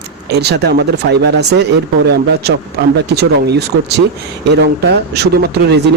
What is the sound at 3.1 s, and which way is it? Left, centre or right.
Speech, right.